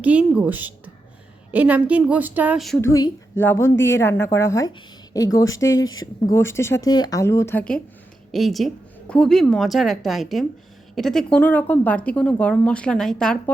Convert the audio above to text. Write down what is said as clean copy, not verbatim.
নামকিন গোশত। এই নামকিন গোশতটা শুধুই লবণ দিয়ে রান্না করা হয়। এই গোশতের সাথে আলুও থাকে। এই যে খুবই মজার একটা আইটেম। এটাতে কোনো রকম বাড়তি কোনো গরম মশলা নাই। তারপর।